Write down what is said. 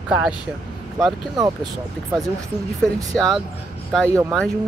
caixa. Claro que não, pessoal. Tem que fazer um estudo diferenciado. Tá aí, ó, mais de 1